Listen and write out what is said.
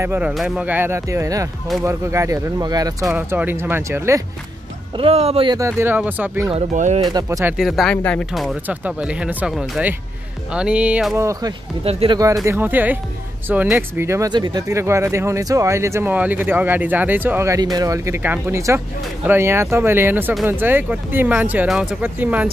ड्राइभरहरूलाई मगाएर त्यो होइन, ओभरको गाडीहरू पनि मगाएर चढिन्छ मान्छेहरूले। र अब यतातिर अब सपिङहरू भयो, यता पछाडितिर दामी दामी ठाउँहरू छ, तपाईँहरूले हेर्न सक्नुहुन्छ है। अनि अब खै भित्रतिर गएर देखाउँथेँ है। सो नेक्स्ट भिडियोमा चाहिँ भित्रतिर गएर देखाउने छु। अहिले चाहिँ म अलिकति अगाडि जाँदैछु, अगाडि मेरो अलिकति काम पनि छ। र यहाँ तपाईँहरूले हेर्न सक्नुहुन्छ है, कति मान्छेहरू आउँछ, कति मान्छे।